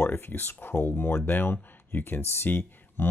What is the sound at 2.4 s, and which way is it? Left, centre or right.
Speech, left.